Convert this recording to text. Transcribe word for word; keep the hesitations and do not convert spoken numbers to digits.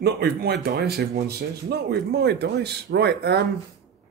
Not with my dice, everyone says. Not with my dice. Right, um...